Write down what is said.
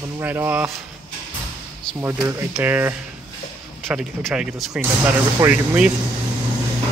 Right off. Some more dirt right there. Try to get this cleaned up better before you can leave.